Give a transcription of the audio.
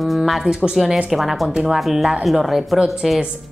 Más discusiones, que van a continuar los reproches.